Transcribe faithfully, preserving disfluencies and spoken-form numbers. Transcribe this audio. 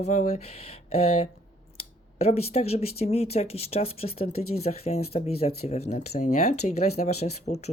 E, robić tak, żebyście mieli co jakiś czas przez ten tydzień zachwiania stabilizacji wewnętrznej, nie? Czyli grać na waszym współczuciu.